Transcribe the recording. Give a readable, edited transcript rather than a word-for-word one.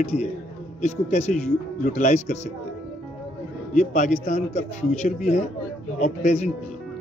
है, इसको कैसे यूटिलाइज कर सकते हैं। ये पाकिस्तान का फ्यूचर भी है और प्रेजेंट भी है।